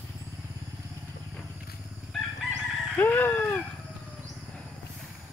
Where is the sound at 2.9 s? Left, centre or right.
Left.